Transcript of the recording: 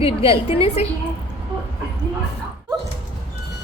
Good girl, తినేసి.